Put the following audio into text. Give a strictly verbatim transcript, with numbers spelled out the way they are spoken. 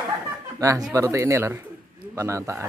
Nah, seperti ini lur penataan.